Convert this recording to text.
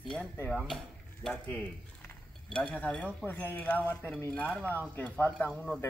Siente, vamos, ya que gracias a Dios pues se ha llegado a terminar, ¿va? Aunque faltan unos.